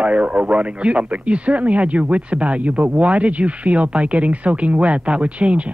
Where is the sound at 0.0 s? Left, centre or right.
Right.